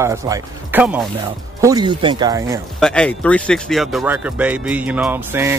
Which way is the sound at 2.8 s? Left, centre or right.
Centre.